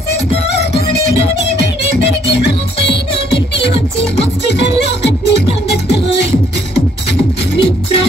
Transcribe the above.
బాడీలోని వేడి పెరిగి ఆ పైన బీపీ వచ్చి హాస్పిటల్లో అడ్మిట్ అవ్వద్దాయ్. మీ.